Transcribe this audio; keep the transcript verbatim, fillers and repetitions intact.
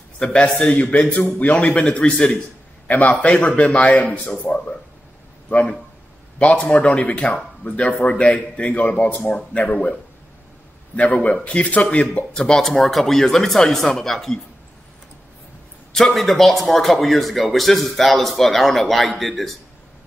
It's the best city you've been to. We only been to three cities. And my favorite been Miami so far, bro. Feel me? Baltimore don't even count. Was there for a day. Didn't go to Baltimore. Never will. Never will. Keith took me to Baltimore a couple years. Let me tell you something about Keith. Took me to Baltimore a couple years ago, which this is foul as fuck. I don't know why he did this.